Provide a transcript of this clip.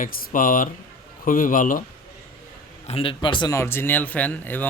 X পাওয়ার খুবই ভালো, 100% original fan. এবং